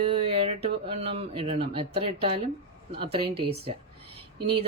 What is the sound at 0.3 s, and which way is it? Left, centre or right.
Speech, centre.